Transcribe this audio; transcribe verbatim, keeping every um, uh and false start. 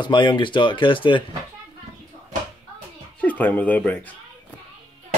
That's my youngest daughter, Kirsty. She's playing with her bricks.